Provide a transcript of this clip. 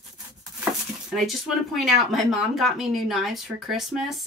And I just want to point out, my mom got me new knives for Christmas.